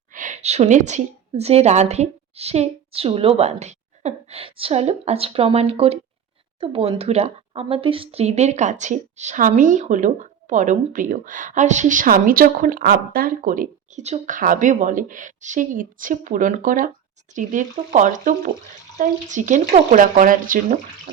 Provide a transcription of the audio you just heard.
শুনেছি যে রাঁধে সে চুলও বাঁধে। চলো আজ প্রমাণ করি। তো বন্ধুরা, আমাদের স্ত্রীদের কাছে স্বামীই হলো পরম প্রিয়। আর সেই স্বামী যখন আবদার করে কিছু খাবে বলে, সেই ইচ্ছে পূরণ করা স্ত্রীদের তো কর্তব্য। তাই চিকেন পকোড়া করার জন্য।